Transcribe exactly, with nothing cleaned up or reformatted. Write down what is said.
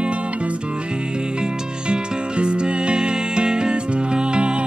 Must wait till this day is done.